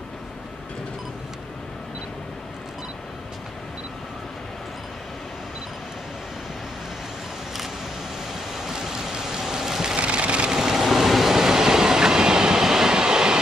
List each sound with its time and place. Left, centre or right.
8.5 s vehicle: centre
9.9 s vehicle: right
10.5 s train: centre